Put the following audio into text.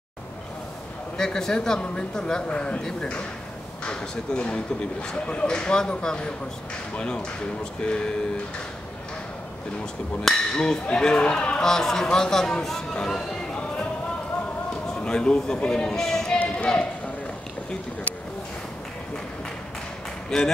De caseta, momento libre, ¿no? La caseta de momento libre, sí. Porque ¿cuándo cambio cosa? Bueno, tenemos que poner luz primero. Ah, sí, falta luz. Sí. Claro. Si no hay luz no podemos entrar. Hit y carrera. Bien.